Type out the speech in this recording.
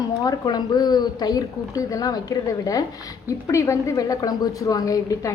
மோர் குழம்பு, தயிர் கூட்டு இதெல்லாம் வைக்கிறத விட இப்படி வந்து வெள்ளை குழம்பு வச்சுருவாங்க. இப்படி.